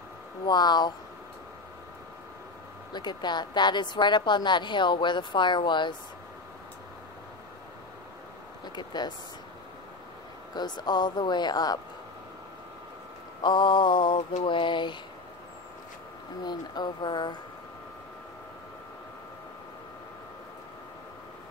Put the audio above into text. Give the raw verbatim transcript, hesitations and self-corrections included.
Wow. Look at that. That is right up on that hill where the fire was. Look at this. Goes all the way up. All the way. And then over.